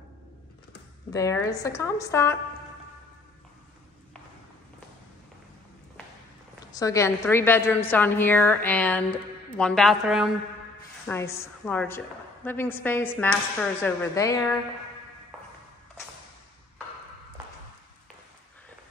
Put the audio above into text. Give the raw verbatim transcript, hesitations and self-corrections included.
There is the Comstock. So again, three bedrooms down here and one bathroom. Nice large living space. Master is over there.